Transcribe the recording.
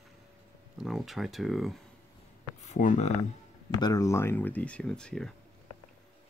And I will try to form a better line with these units here.